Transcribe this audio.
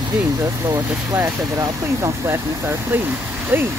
Jesus, Lord, the splash of it all. Please don't splash me, sir. Please, please.